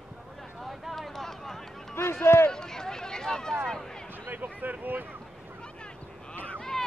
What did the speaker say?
Wyżej! Szymek, obserwuj.